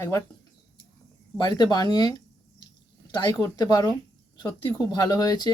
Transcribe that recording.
একবার বাড়িতে বানিয়ে ট্রাই করতে পারো, সত্যি খুব ভালো হয়েছে।